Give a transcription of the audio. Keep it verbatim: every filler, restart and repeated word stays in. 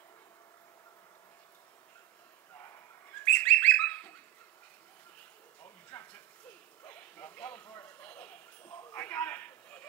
Oh, you dropped it. I'm coming for it. Oh, I got it!